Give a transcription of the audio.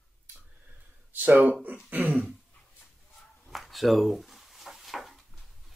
So.